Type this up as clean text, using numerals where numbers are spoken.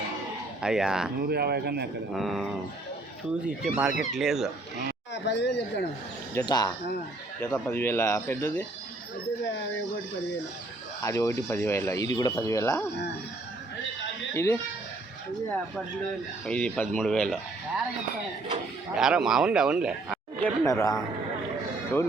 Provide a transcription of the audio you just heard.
అయ్యా. 150 కన్నా ఎక్కడ. చూసి ఇచ్చే మార్కెట్ లేదు. 10,000 చెప్తాను. జత? జత 10,000. పెద్దది? ఒకటి 10,000. అది ఒకటి 10,000. ఇది కూడా 10,000. ఇది? ఇది 13,000. ఇది 13,000. యారం? అవునులే, అవునులే. చెప్పినారా? ఎవరు?